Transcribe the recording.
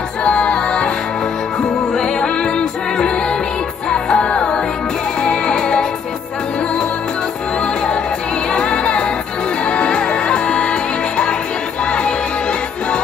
후회 없는 젊음이 타오르게 세상 무엇도 두렵지 않아 tonight. I could die in this.